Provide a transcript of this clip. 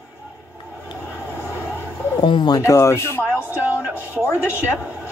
Oh my gosh. The next major milestone for the ship.